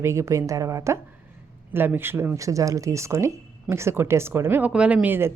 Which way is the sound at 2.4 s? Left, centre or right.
Right.